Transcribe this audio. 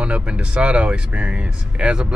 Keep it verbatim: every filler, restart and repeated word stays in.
Up in DeSoto experience as a black.